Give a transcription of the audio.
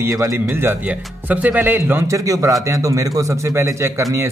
ये वाली मिल जाती है। सबसे पहले लॉन्चर के ऊपर आते हैं, तो मेरे को सबसे पहले चेक करनी है।